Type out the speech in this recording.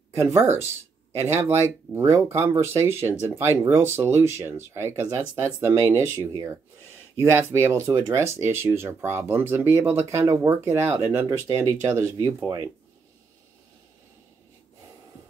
Converse and have like real conversations and find real solutions, right? Because that's the main issue here. You have to be able to address issues or problems and be able to kind of work it out and understand each other's viewpoint.